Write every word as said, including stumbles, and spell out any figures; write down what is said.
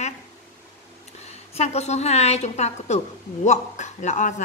Sang câu số hai, chúng ta có từ walk là o.